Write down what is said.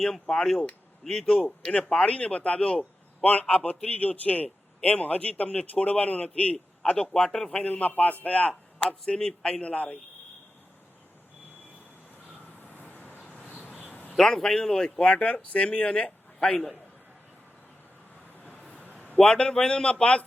નિયમ પાળ્યો, લીધો, એને પાળીને બતાવ્યો. પણ આ ભત્રીજો છે એમ હજી તમને છોડવાનો નથી. આ તો ક્વાર્ટર ફાઇનલમાં પાસ થયા, આપ સેમી ફાઇનલ આ રહી. ત્રણ ફાઇનલ હોય, ક્વાર્ટર, સેમી અને ફાઇનલ. ક્વાર્ટર ફાઇનલમાં પાસ.